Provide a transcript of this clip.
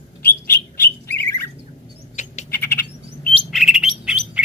(no speech)